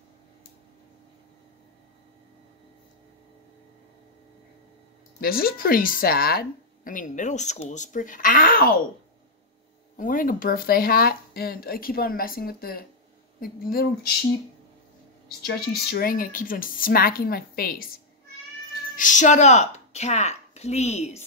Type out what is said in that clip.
This is pretty sad. I mean, middle school is pretty... Ow! I'm wearing a birthday hat, and I keep on messing with the little cheap stretchy string, and it keeps on smacking my face. Shut up, cat, please.